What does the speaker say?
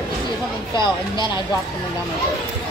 To see if something fell, and then I dropped something down my throat.